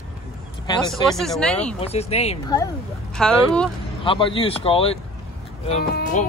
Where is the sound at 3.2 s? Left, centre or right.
Centre.